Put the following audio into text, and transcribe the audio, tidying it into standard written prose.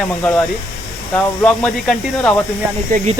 मंगळवारी. तर व्लॉगमध्ये कंटिन्यू राहा तुम्ही आणि ते गीत.